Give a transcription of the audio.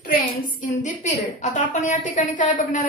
Trends in the period. आता आपण या ठिकाणी काय बघणार?